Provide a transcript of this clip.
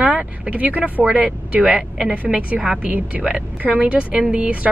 Like, if you can afford it, do it, and if it makes you happy, do it. Currently just in the